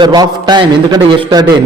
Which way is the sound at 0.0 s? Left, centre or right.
Centre.